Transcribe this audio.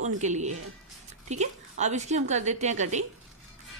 उनके लिए है। ठीक है, अब इसकी हम कर देते हैं कटिंग।